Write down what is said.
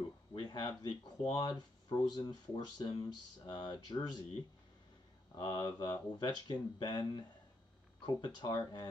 We have the quad Frozen Foursomes jersey of Ovechkin, Benn, Kopitar, and